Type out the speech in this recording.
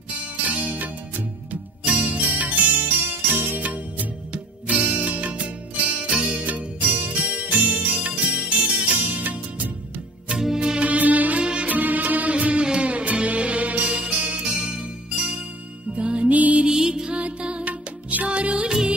গানেরই খাতা।